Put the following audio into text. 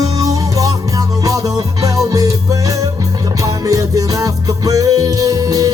Вогняну воду пив мій пив, та пам'яті не втопив.